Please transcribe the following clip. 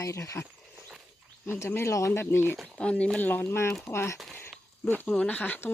เลยค่ะ มันจะไม่ร้อนแบบนี้ ตอนนี้มันร้อนมากเพราะว่า ดูตรงนู้นนะคะตรง